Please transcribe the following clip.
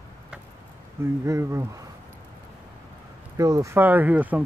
St. Gabriel. There was a fire here some